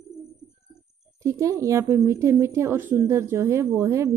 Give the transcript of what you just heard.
ठीक है, यहाँ पे मीठे मीठे और सुंदर जो है वो है।